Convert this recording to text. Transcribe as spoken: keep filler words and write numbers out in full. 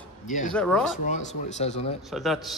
Yeah. Is that right? That's right, that's what it says on it. So that's